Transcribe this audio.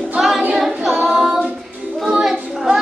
On your coat, put.